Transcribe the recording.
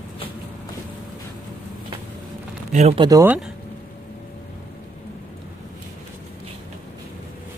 Meron pa doon?